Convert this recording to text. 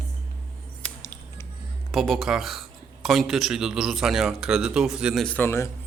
Po bokach końty, czyli do dorzucania kredytów z jednej strony.